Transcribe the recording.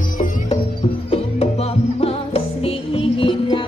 Umpama.